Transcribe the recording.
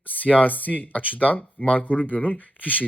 Siyasi açıdan Marco Rubio'nun kişiliği.